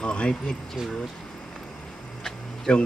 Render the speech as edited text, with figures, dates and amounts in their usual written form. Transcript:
ขอให้เพื่อนจูด จง